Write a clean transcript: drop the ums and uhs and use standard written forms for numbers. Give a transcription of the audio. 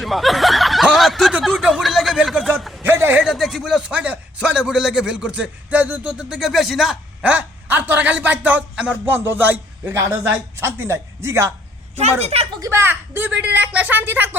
হ্যাঁ, তুই তো দুইটা বুড়ে লেগে ফেল করছ, হেটা হেটা দেখছি বলে ছয়টা ছয়টা বুড়ে লেগে ফেল করছে, তা তোর থেকে বেশি না? হ্যাঁ, আর তোরা খালি বাইতে হস, আমার বন্ধ যাই, গাড়ে যাই, শান্তি নাই। জিগা তোমার শান্তি থাকবো কিবা? দুই বেটি রাখলে শান্তি থাকবো।